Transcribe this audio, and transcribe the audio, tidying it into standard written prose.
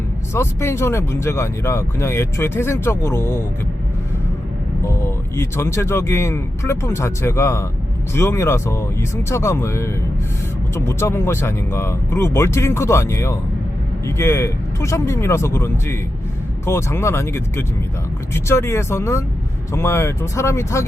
서스펜션의 문제가 아니라 그냥 애초에 태생적으로 이 전체적인 플랫폼 자체가 구형이라서 이 승차감을 좀 못 잡은 것이 아닌가. 그리고 multi-link도 아니에요. 이게 torsion beam이라서 그런지 더 장난 아니게 느껴집니다. 그리고 뒷자리에서는 정말 좀 사람이 타기